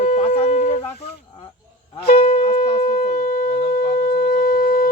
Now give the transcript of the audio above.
পাতা দিকে রাখো, হ্যাঁ, আস্তে আস্তে চলো। একদম পাতা সমেত সব তুলে নেবো।